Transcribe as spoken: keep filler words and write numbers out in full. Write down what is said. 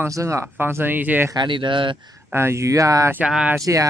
放生啊，放生一些海里的啊鱼啊、虾啊、蟹啊。